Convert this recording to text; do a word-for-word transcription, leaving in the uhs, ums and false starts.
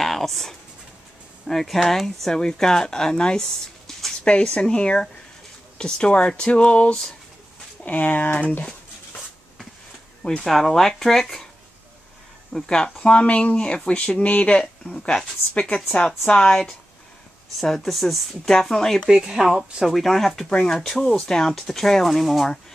House. Okay, so we've got a nice space in here to store our tools, and we've got electric, we've got plumbing if we should need it, we've got spigots outside. So this is definitely a big help, so we don't have to bring our tools down to the trail anymore.